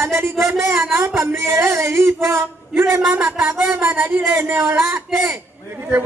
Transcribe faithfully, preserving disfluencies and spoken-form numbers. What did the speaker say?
Ameligomea, naomba mlielewe hivyo. Yule mama kagoma na lile eneo lake.